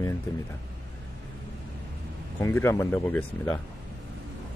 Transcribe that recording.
됩니다. 공기를 한번 넣어 보겠습니다.